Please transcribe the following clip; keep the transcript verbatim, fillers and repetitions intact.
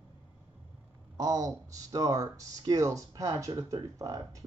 All-Star Skills patch out of thirty-five.